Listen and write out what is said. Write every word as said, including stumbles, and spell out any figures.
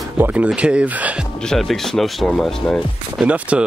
Walking to the cave. We just had a big snowstorm last night. Enough to